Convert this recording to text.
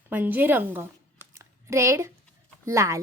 म्हणजे रंग. रेड, लाल.